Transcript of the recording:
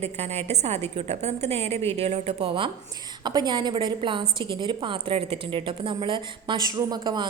എടുക്കാനായിട്ട് സാധിക്കും കേട്ടോ. അപ്പോൾ നമുക്ക് നേരെ വീഡിയോയിലോട്ട് പോവാം. അപ്പോൾ ഞാനിവിടെ ഒരു പ്ലാസ്റ്റിക്കിന്റെ ഒരു പാത്രം എടുത്തിട്ടുണ്ട് കേട്ടോ. അപ്പോൾ നമ്മൾ മഷ്റൂമൊക്കെ.